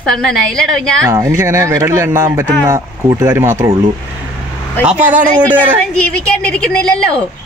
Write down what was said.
എനിക്കങ്ങനെ വിരലിൽ എണ്ണാൻ പറ്റുന്ന കൂട്ടുകാർ മാത്രമേ ഉള്ളൂ. അപ്പൊ അതാണ് കൂട്ടുകാരെ, ജീവിക്കാണ്ടിരിക്കുന്നില്ലല്ലോ.